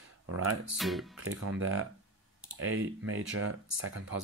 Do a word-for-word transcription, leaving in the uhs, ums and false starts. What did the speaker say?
All right, so click on the A major second position.